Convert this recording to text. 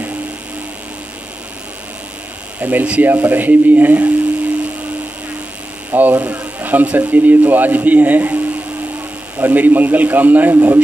MLC आप रहे भी हैं और हम सब के लिए तो आज भी हैं, और मेरी मंगल कामनाएं भविष्य।